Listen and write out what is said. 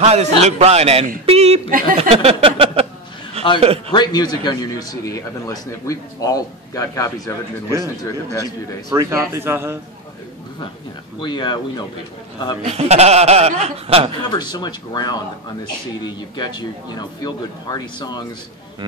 Hi, this is Luke Bryan and beep. Great music on your new CD. I've been listening. We've all got copies of it and been listening to it the past few days. Free copies, I hope? Well, you know, we know people. You cover so much ground on this CD. You've got your, feel-good party songs.